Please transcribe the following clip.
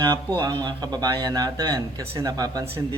Nga po ang mga kababayan natin kasi napapansin din.